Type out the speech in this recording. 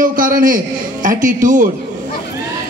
कारण है एटीट्यूड।